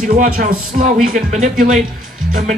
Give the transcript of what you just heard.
To watch how slow he can manipulate and